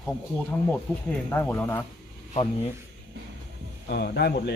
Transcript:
ของครูทั้งหมดทุกเพลงได้หมดแล้วนะ ตอนนี้ ได้หมดแล้ว